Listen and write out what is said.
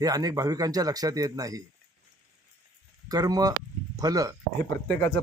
हे अनेक भाविकांच्या लक्षात येत नाही. कर्म फल हे प्रत्येकाचं.